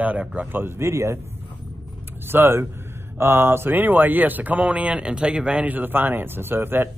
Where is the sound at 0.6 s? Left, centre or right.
Right.